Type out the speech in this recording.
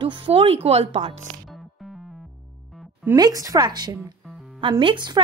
4 equal parts. Mixed fraction. A mixed